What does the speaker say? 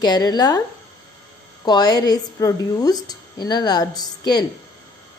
Kerala, coir is produced in a large scale.